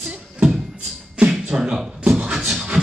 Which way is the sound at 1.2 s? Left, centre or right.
Centre.